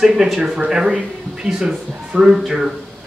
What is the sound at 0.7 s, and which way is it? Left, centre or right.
Speech, centre.